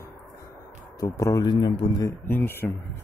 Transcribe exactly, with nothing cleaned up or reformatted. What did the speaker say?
То управління буде іншим.